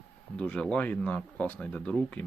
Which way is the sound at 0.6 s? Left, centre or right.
Centre.